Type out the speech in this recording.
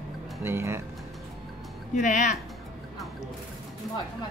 นี่ฮะ อยู่ไหนอ่ะ Import เข้ามา